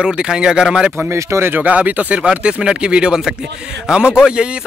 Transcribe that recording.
जरूर दिखाएंगे अगर हमारे फोन में स्टोरेज होगा। अभी तो सिर्फ 38 मिनट की वीडियो बन सकती है। हमको यही।